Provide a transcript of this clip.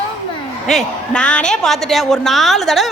ஏய், நானே பார்த்துட்டேன். ஒரு 4 தடவை.